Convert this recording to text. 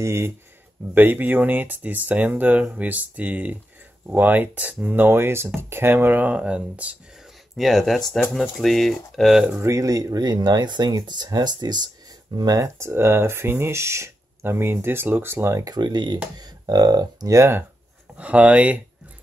The baby unit, the Zendure with the white noise and the camera, and yeah, that's definitely a really, really nice thing. It has this matte finish. I mean, this looks like really, yeah, high